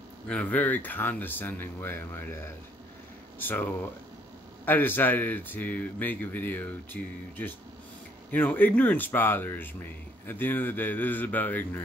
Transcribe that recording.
In a very condescending way, I might add. So I decided to make a video to just, you know, ignorance bothers me. At the end of the day, this is about ignorance.